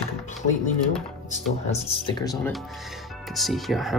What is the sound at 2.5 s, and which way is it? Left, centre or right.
Speech, centre.